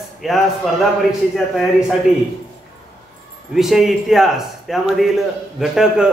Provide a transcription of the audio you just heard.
या स्पर्धा परीक्षेच्या तयारीसाठी विषय इतिहास, त्यामधील घटक.